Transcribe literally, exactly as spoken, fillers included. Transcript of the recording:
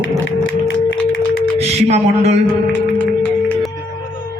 Seema Mondal.